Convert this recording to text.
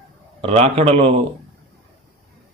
రాకడలో.